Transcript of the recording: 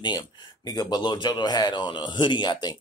Them. Nigga, but Lil JoJo had on a hoodie, I think.